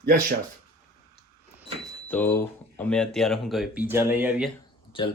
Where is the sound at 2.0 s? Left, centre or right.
Centre.